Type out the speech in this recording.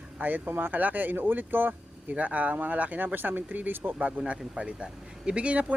Ayan po mga kalaki, inuulit ko, mga lucky numbers namin 3 days po bago natin palitan. Ibigay na po.